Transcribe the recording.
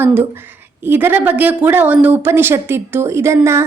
ಒಂದು ಇದರ ಬಗ್ಗೆ ಕೂಡ ಒಂದು ಉಪನಿಷತ್ತಿತ್ತು. ಇದನ್ನು.